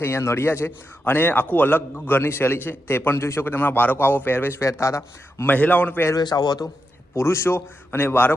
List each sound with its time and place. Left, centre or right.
0.0 s a man's voice: left
3.5 s a man's voice: left
4.6 s a man's voice: left
5.5 s a man's voice: left
6.1 s speech: left
7.2 s a man's voice: left